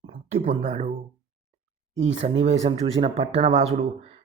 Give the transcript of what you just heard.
ముక్తి పొందాడు. ఈ సన్నివేశం చూసిన పట్టణవాసులు.